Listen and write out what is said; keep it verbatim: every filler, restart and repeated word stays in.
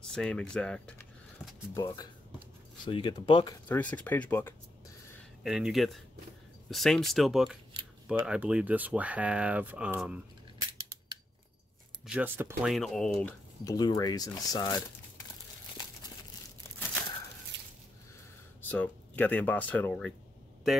Same exact book. So you get the book, thirty-six page book, and then you get the same steelbook, but I believe this will have um, just the plain old Blu-rays inside. So you got the embossed title right there.